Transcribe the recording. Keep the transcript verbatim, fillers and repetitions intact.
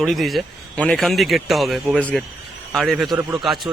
সরিয়ে দিয়েছে, মানে এখান দিয়ে গেটটা হবে, প্রবেশ গেট। আর এর ভেতরে পুরো কাজ।